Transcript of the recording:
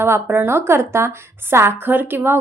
वापर न करता साखर किंवा